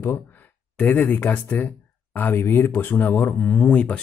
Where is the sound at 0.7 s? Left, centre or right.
Left.